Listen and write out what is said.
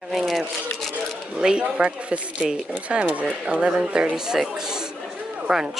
Having a late breakfast date. What time is it? 11:36. Brunch.